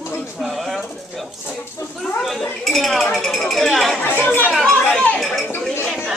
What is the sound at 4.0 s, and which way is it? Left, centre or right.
Speech, left.